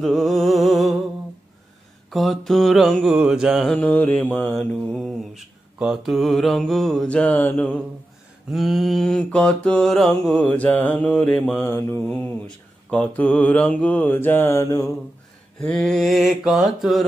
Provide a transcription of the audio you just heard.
কত রঙ্গ জানো রে মানুষ, কত রঙ্গ জানো, কত রঙ্গ জানো রে মানুষ, কত রঙ্গ জানো, হে কত।